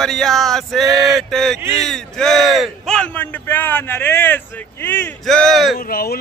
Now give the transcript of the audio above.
सेठ की जय। बोल मंडपिया नरेश की जय। राहुल।